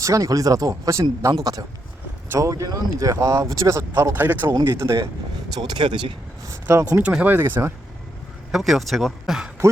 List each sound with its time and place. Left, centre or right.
0.0 s speech: right
4.1 s speech: right
4.7 s speech: right
5.5 s speech: right
6.7 s speech: right
7.1 s speech: centre
8.5 s speech: centre